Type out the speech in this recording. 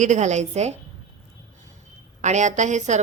मीठ घालायचं आहे आणि आता हे सर्व.